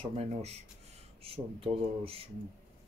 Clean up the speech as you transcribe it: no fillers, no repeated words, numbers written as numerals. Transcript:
O menos son todos.